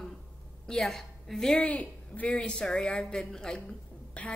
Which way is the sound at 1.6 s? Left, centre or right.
Left.